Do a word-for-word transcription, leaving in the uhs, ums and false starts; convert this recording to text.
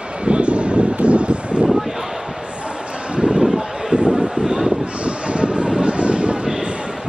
さん着に乗ったレース前に